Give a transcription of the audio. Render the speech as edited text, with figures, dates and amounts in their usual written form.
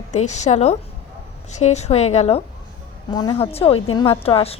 23 সালও শেষ হয়ে গেল, মনে হচ্ছে ওই দিন মাত্র আসলো।